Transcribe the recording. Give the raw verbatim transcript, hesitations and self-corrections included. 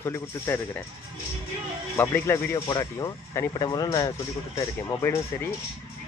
சொல்லி கொடுத்துட்டு தான் இருக்கிறேன். பப்ளிக்கில் வீடியோ போடாட்டியும் தனிப்பட்ட முறையில் நான் சொல்லி கொடுத்துட்டு தான் இருக்கேன். மொபைலும் சரி.